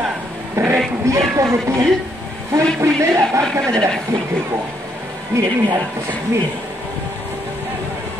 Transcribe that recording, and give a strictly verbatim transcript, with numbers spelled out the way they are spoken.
Recubierto de piel, fue la primera barca de navegación que hubo. Mire, mire, artesano, mire.